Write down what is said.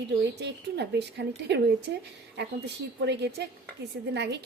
রয়েছে, একটু না বেশ খানিকটাই রয়েছে। এখন তো শীত পড়ে গেছে, কিছুদিন আগে।